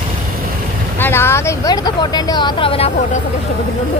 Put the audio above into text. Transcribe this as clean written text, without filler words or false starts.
ആകെ ഇവ എടുത്ത ഫോട്ടോ മാത്രം അവൻ ആ ഫോട്ടോസൊക്കെ ഇഷ്ടപ്പെട്ടിട്ടുണ്ട്.